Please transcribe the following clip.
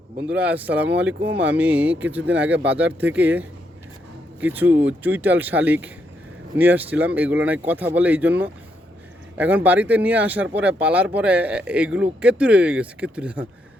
বন্ধুরা আসসালামু আলাইকুম। আমি কিছুদিন আগে বাজার থেকে কিছু চুইটাল শালিক নিয়ে আসছিলাম, এগুলো নাই কথা বলে এই জন্য। এখন বাড়িতে নিয়ে আসার পরে পালার পরে এগুলো কেতুরে হয়ে গেছে, কেতুরে।